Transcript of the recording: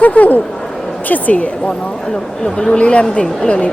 ခုခုဖြစ်စေရပေါ့နော်အဲ့လိုဘယ်လိုလေးလဲမသိဘူးအဲ့လိုလေး။